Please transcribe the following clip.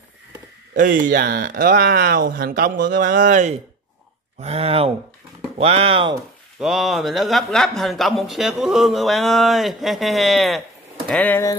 Ê da, wow, thành công rồi các bạn ơi. Wow, wow. Rồi mình đã gấp ráp thành công một xe cứu thương rồi các bạn ơi.